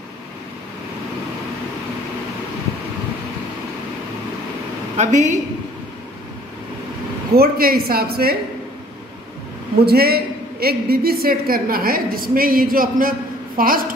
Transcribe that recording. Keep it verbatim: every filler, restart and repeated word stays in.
अभी कोड के हिसाब से मुझे एक डीबी सेट करना है जिसमें ये जो अपना फास्ट।